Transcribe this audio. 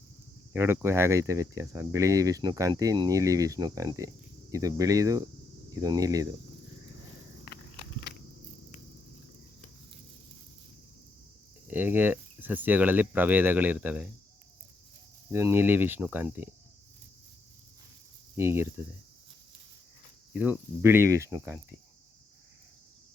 ಎರಡಕ್ಕೂ ಹೇಗೈತೆ ವ್ಯತ್ಯಾಸ? ಬಿಳಿ ವಿಷ್ಣುಕಾಂತಿ, ನೀಲಿ ವಿಷ್ಣುಕಾಂತಿ. ಇದು ಬಿಳಿದು, ಇದು ನೀಲಿದು. ಹೇಗೆ ಸಸ್ಯಗಳಲ್ಲಿ ಪ್ರಭೇದಗಳಿರ್ತವೆ. ಇದು ನೀಲಿ ವಿಷ್ಣುಕಾಂತಿ ಹೀಗಿರ್ತದೆ, ಇದು ಬಿಳಿ ವಿಷ್ಣುಕಾಂತಿ.